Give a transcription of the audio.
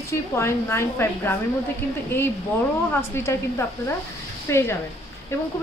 3.95 গ্রামের মধ্যে কিন্তু এই বড় হাসলিটা কিন্তু আপনারা পেয়ে যাবেন এবং খুব।